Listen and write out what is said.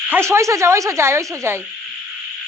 হ্যাঁ, ওই সোজা, ওই সোজা, ওই সোজাই।